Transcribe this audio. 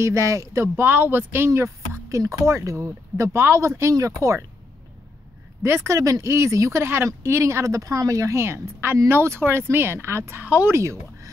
That the ball was in your fucking court, dude. The ball was in your court. This could have been easy. You could have had him eating out of the palm of your hands. I know Taurus men. I told you.